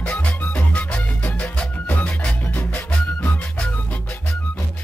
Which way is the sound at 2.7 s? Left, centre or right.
Centre.